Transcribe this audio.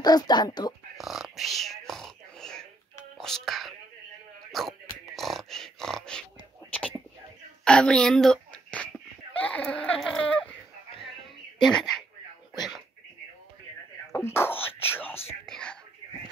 Mientras tanto, Oscar. Abriendo. De nada. Bueno. Gochos. De nada.